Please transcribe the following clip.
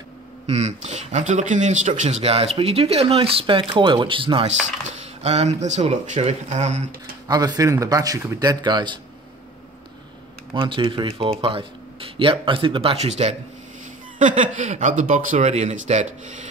I have to look in the instructions, guys, but you do get a nice spare coil, which is nice. Let's have a look, shall we? I have a feeling the battery could be dead, guys. 1, 2, 3, 4, 5. Yep, I think the battery's dead. Out the box already and it's dead.